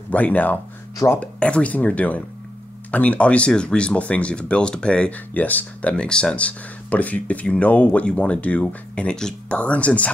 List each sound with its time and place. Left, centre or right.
0.1 s speech: left
5.1 s speech: left
6.0 s speech: centre
6.3 s speech: left